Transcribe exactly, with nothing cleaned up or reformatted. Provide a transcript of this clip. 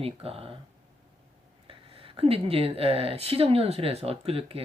니까. 근데 이제 시정연설에서 엊그저께.